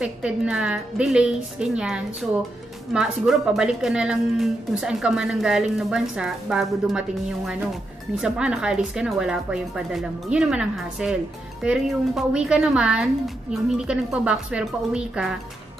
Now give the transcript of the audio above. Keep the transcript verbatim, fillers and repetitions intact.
Expected na delays, ganyan. So, ma- siguro pabalik ka na lang kung saan ka man nanggaling na bansa bago dumating yung ano. Minsan pa nga nakaalis ka na, wala pa yung padala mo. Yun naman ang hassle. Pero yung pauwi ka naman, yung hindi ka nagpa-box pero pauwi ka,